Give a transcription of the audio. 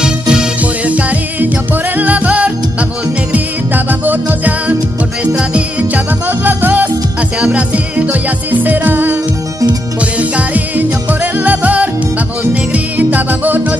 Por el cariño, por el amor, vamos negrita, vámonos ya. Por nuestra dicha, vamos los dos, hacia Brasil y así será. Por el cariño, por el amor, vamos negrita, vámonos.